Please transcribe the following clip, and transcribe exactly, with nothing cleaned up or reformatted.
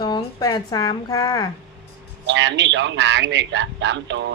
สองแปดสามค่ะ แต่มีสองหางเลขสามตัว